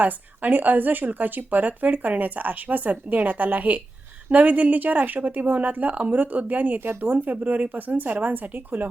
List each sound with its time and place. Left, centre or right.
0.0 s speech: right